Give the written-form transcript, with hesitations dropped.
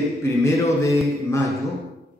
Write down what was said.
1 de mayo.